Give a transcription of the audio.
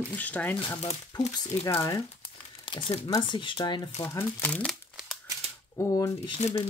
Steinen, aber pups egal. Es sind massig Steine vorhanden. Und ich schnibbel